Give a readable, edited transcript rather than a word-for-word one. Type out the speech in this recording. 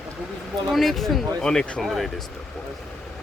অনেক সুন্দর। অনেক সুন্দর এই ড্রেসটা।